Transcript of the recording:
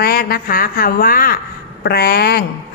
แรกนะคะคำว่า แปรง